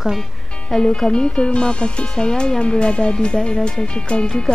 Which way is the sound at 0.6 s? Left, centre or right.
Left.